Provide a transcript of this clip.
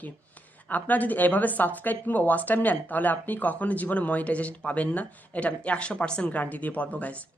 আপনারা যদি এভাবে সাবস্ক্রাইব কিংবা ওয়াচ টাইম নেন, তাহলে আপনি কখনো জীবনে মনিটাইজেশন পাবেন না, এটা আমি 100% গ্যারান্টি দিয়ে বলবো গাইস।